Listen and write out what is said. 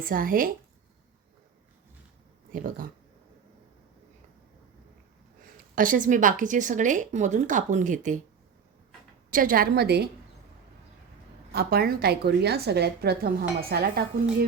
आहे. हे बघा, असेच मी बाकीचे सगळे मधून कापून घेते. च्या जारमध्ये आपण काय करूया, सगळ्यात प्रथम हा मसाला टाकून घेऊ.